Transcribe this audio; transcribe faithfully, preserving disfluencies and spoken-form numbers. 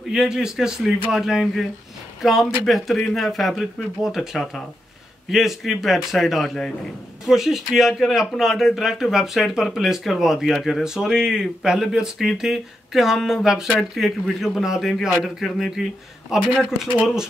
ये जी इसके स्लीव आ जाएंगे। काम भी बेहतरीन है, फैब्रिक भी बहुत अच्छा था। ये इसकी बैक साइड आ जाएगी। कोशिश किया करें अपना order direct website पर प्लेस करवा दिया करें। सॉरी, पहले भी अर्ज की थी कि हम वेबसाइट की एक वीडियो बना देंगे ऑर्डर करने की, अभी ना कुछ और उस।